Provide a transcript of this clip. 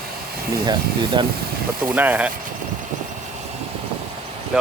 นี่ฮะคือด้านประตูหน้าฮะ